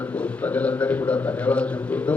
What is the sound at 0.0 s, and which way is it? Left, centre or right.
A man's voice, centre.